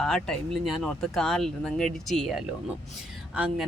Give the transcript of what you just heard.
ആ ടൈമിൽ ഞാൻ ഓർത്ത് കാറിലിരുന്ന് അങ്ങ് എഡിറ്റ് ചെയ്യാമല്ലോ എന്നും. അങ്ങനെ.